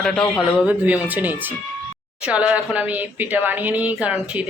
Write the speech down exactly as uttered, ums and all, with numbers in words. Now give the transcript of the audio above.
আটাটাও ভালোভাবে ধুয়ে মুছে নিয়েছি। চলো এখন আমি পিঠা বানিয়ে নিই, কারণ খিদে।